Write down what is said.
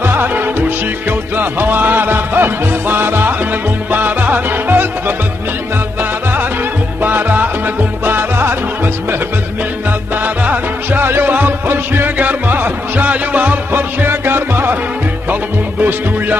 وشي كوتا هوارا گوڵباران گوڵباران بەزمە بەزمی نازداران، گوڵباران گوڵباران بەزمە بەزمی نازداران، شایەوە فەرشێ گەرمە، شایەوە فەرشێ گەرمە، تێکەڵ بوون دۆست و.